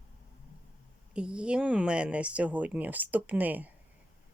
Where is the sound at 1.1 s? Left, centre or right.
Centre.